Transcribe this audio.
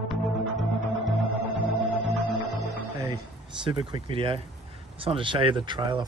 Hey, super quick video. Just wanted to show you the trailer.